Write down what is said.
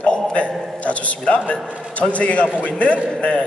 네. 자, 좋습니다. 네. 전 세계가 보고 있는, 네.